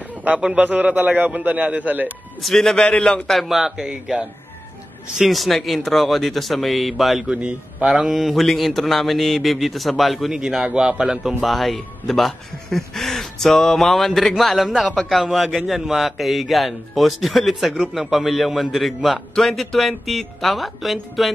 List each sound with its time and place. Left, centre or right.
0.6 s a man's voice: right
2.4 s a man's voice: centre
3.3 s speech: centre
5.2 s speech: centre
7.3 s a man's voice: right
8.0 s speech: centre
10.3 s speech: centre
11.4 s speech: centre